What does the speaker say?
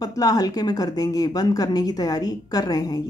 पतला हल्के में कर देंगे, बंद करने की तैयारी कर रहे हैं।